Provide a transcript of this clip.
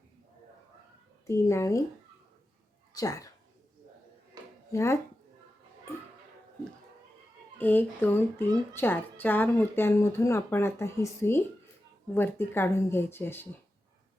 3 आणि 4. या 1 2 3 4, 4 मोत्यांमधून आपण आता ही सुई वरती काढून घ्यायची अशी.